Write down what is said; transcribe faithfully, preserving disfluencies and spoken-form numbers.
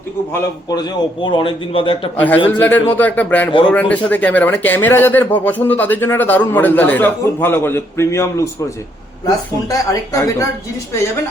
খুব ভালো করেছে ওপোর, অনেকদিন বাদে একটা আর হ্যাসেলব্লাডের মতো একটা ব্র্যান্ড, বড় ব্র্যান্ডের সাথে ক্যামেরা, মানে ক্যামেরা যাদের পছন্দ তাদের জন্য একটা দারুণ মডেল তাহলে এটা। খুব ভালো করেছে, প্রিমিয়াম লুকস করেছে। প্লাস ফোনটায় আরেকটা একদম। বেটার জিনিস পেয়ে যাবেন।